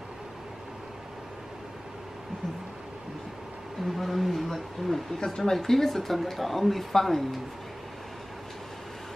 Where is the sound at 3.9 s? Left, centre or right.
Centre.